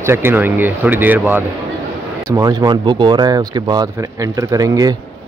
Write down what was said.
Check in होएंगे थोड़ी देर बाद। सामान शामान बुक हो रहा है, उसके बाद फिर एंटर करेंगे।